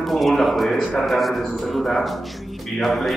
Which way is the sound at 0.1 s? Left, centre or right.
Centre.